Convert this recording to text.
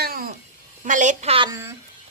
เมล็ดพันธุ์